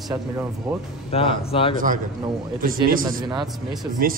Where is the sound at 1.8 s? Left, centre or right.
Right.